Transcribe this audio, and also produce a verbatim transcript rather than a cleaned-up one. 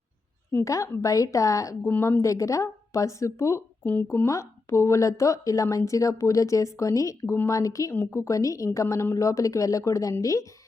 ఇంకా బయట గుమ్మం దగ్గర పసుపు, కుంకుమ, పువ్వులతో ఇలా మంచిగా పూజ చేసుకొని గుమ్మానికి ముక్కుకొని ఇంకా మనం లోపలికి వెళ్ళకూడదండి.